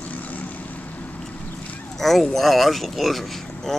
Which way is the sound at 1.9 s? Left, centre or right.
Centre.